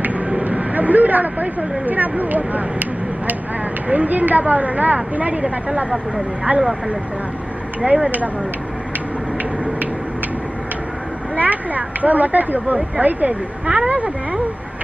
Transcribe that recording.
நான் ப்ளூடா. போய் சொல்கிறேன். நான் blue. Okay. Engine தான் பார்க்கணும்னா பின்னாடி இருக்க கட்டெல்லாம் பார்க்கக்கூடாது. ஆளு உக்காந்து வச்சுனா டிரைவர் தான் பார்க்கணும். பிளாக்ல. போய் மொட்டை வச்சுக்க போ. ஒயிட் அது. நானும் தான் சொன்னேன்.